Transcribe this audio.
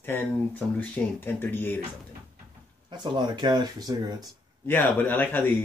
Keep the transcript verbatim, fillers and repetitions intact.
ten, some loose change, ten thirty-eight or something. That's a lot of cash for cigarettes. Yeah, but I like how they.